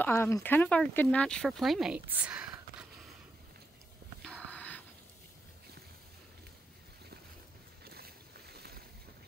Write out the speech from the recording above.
Kind of our good match for playmates.